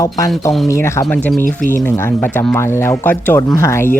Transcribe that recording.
ปั้นตรงนี้นะครับ มันจะมีฟรี 1 อันประจำวันแล้วก็จดหมายเย